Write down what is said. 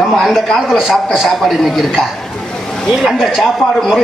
நம்ம அந்த காலத்துல சாப்பிட்ட சாப்பாடு இன்னைக்கு இருக்கா? அந்த சாப்பாடு முறை.